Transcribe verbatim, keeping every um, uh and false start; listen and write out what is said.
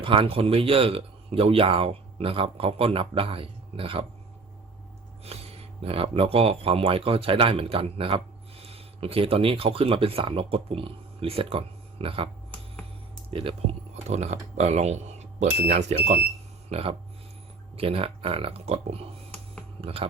พาน conveyor ยาวๆนะครับเขาก็นับได้นะครับ นะครับ แล้วก็ความไวก็ใช้ได้เหมือนกันนะครับ โอเค ตอนนี้เขาขึ้นมาเป็น สาม เรากดปุ่ม reset ก่อนนะครับ เดี๋ยวเดี๋ยวผมขอโทษนะครับเออลองเปิดสัญญาณเสียงก่อนนะครับ โอเคนะฮะอ่าแล้วก็กดปุ่ม นะครับ